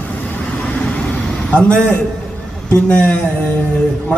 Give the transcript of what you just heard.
അന്ന് പിന്നെ.